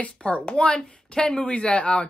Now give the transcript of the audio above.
Part 1, 10 movies that